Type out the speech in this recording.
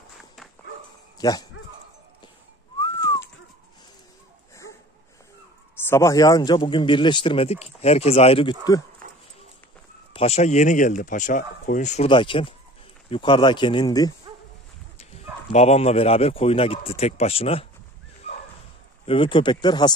Gel. Sabah yağınca bugün birleştirmedik. Herkes ayrı güttü. Paşa yeni geldi. Paşa koyun şuradayken, yukarıdayken indi. Babamla beraber koyuna gitti tek başına. Öbür köpekler Hasan.